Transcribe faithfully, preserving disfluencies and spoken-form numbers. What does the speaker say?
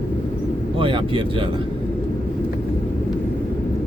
O ja pierdzielę.